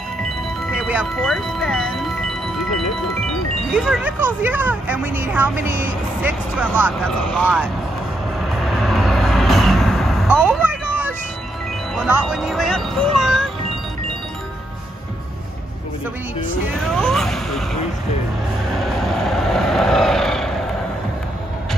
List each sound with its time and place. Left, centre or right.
0.7 s chime: centre
3.7 s a woman's voice: centre
8.5 s vehicle: centre
11.9 s speech: centre
16.6 s speech: centre
18.8 s vehicle: centre